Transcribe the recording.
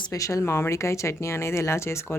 Special మామిడికాయ చట్నీ అనేది ఎలా చేసుకోవాలి.